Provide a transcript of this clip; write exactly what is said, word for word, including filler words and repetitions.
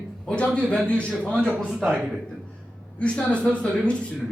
Hocam diyor, ben diyor şu falanca kursu takip ettim. Üç tane soru soruyorum, hiçbirini.